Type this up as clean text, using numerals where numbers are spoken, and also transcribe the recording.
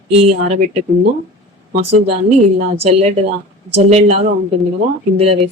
ఈ ఆరబెట్టుకున్న మసూర్ దాల్ని ఇలా జల్లెడలాగా ఉంటుంది కదా, ఇందులో.